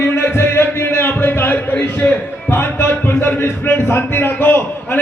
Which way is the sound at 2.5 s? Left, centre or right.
Left.